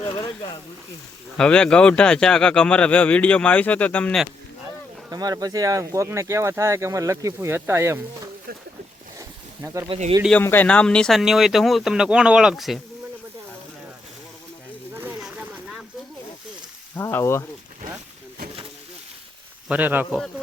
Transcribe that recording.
હવે ગૌઠા ચા કાકા, અમારા વિડીયોમાં આવીશો તો તમને તમારે પછી આ કોકને કેવા થાય કે અમારે લખી ફૂઈ હતા એમ, નકર પછી વિડીયોમાં કઈ નામ નિશાન નહીં હોય તો હું તમને કોણ ઓળખશે? હા હો, ભરે રાખો.